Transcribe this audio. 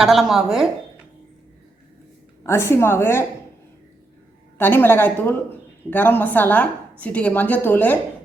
கடலை மாவு, அரிசி மாவு, தனி மிளகாய்த்தூள், கரம் மசாலா, சிட்டிகை மஞ்சத்தூள்.